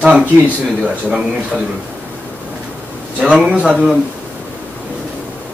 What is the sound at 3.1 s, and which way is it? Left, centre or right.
Speech, centre.